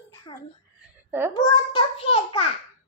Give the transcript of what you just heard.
बोट फेका.